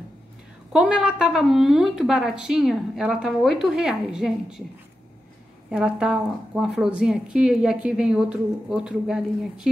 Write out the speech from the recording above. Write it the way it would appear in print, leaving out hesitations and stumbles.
Como ela tava muito baratinha, ela tava R$ 8, gente. Ela tá, ó, com a florzinha aqui e aqui vem outro galinho aqui.